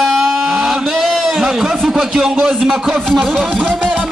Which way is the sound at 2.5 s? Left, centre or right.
Centre.